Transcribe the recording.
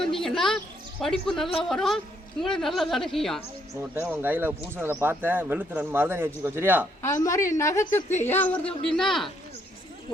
வந்தீங்கன்னா படிப்பு நல்லா வரும், உங்களை நல்லா வேலை செய்யும். ஒரு டைம் உன் கையில் பூசுனதை பார்த்தேன், வெளுத்துறன் மருதாணி வச்சுக்கோ, சரியா? அது மாதிரி நகைச்சத்து ஏன் வருது அப்படின்னா.